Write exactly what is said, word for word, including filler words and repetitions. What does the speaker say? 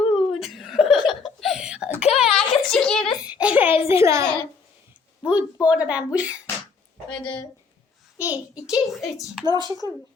Kamera arkası çekiyoruz. Evet Zela. Bu, bu arada ben bu. Hadi. Bir, iki, üç. Ben başlatayım mı?